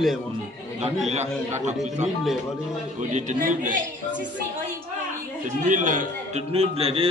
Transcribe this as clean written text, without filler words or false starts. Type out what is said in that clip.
တနွံဘျဲၣ်, အိၣ်ဒံးတနွံဘျဲၣ်, တနွံလၢ တနွံဘျဲၣ်ဒ